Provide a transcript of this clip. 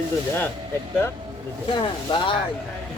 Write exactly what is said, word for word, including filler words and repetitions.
হ্যাঁ, একটা, দুইটা। ভাই।